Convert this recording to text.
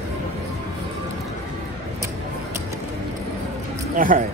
All right.